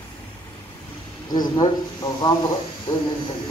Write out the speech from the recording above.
19 novembre 2023.